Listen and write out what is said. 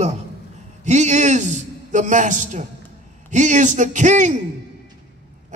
He is the master. He is the king.